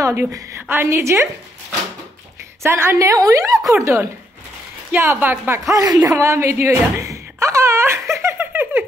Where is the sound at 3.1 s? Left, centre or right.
Right.